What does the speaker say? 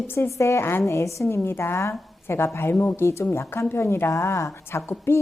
17세 안애순입니다. 제가 발목이 좀 약한 편이라 자꾸 삐.